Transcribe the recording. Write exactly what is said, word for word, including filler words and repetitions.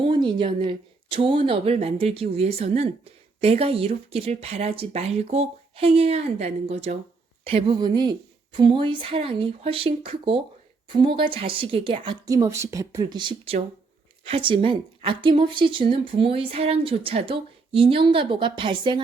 좋은 인연을, 좋은 업을 만들기 위해서는 내가 이롭기를 바라지 말고 행해야 한다는 거죠. 대부분이 부모의 사랑이 훨씬 크고 부모가 자식에게 아낌없이 베풀기 쉽죠. 하지만 아낌없이 주는 부모의 사랑조차도 인연과보가 발생한